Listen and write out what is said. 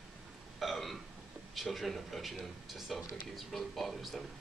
Children approaching them to sell cookies really bothers them.